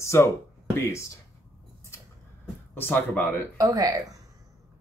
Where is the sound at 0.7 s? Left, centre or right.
Left.